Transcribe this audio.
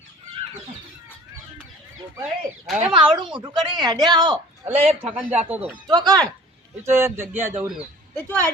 ભાઈ, કેમ આવડું મોઢું કરીને હેડ્યા હો? એટલે એક ઠકન જાતો હતો. ચોકણ? એ તો એક જગ્યાએ જવું રહ્યો. તે ચો?